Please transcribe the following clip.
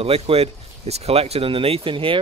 The liquid is collected underneath in here.